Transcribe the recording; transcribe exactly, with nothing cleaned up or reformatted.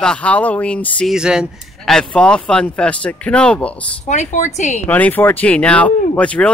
The Halloween season at Fall Fun Fest at Knoebels. twenty fourteen. twenty fourteen. Now, Woo. What's really